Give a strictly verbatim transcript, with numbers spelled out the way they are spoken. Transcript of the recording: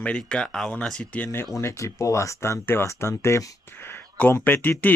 América aún así tiene un equipo bastante, bastante competitivo.